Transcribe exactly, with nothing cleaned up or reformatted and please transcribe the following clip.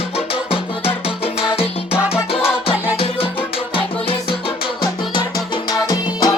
గొంతు తడుపుతున్నది. పాపతో పల్లె తిరుగుకుంటూ కైకులేసుకుంటూ గొంతు తడుపుతున్నది.